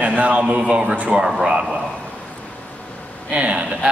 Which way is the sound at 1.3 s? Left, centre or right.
Centre.